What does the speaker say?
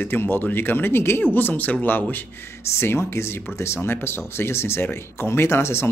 Tem um módulo de câmera, ninguém usa um celular hoje sem uma case de proteção, né, pessoal? Seja sincero aí. Comenta na seção.